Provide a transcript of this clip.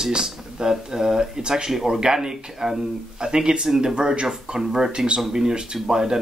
Is that it's actually organic, and I think it's in the verge of converting some vineyards to biodynamic.